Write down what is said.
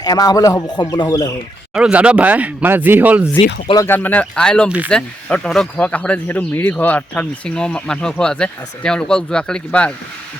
এমাহ হ'বলৈ হ'ব, সম্পূৰ্ণ হ'বলৈ হ'ল। আৰু যাদৱ ভাই, মানে যি হ'ল, যিসকলৰ গাত মানে আই লম্ভিছে আৰু তহঁতৰ ঘৰৰ কাষতে যিহেতু মিৰি ঘৰ, অৰ্থাৎ মিচিঙৰ মানুহৰ ঘৰ আছে, তেওঁলোকক যোৱাকালি কিবা।